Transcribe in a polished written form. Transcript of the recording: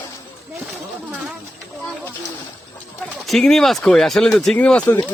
চিংড়ি মাছ কই? আসলে তো চিংড়ি মাছ তো।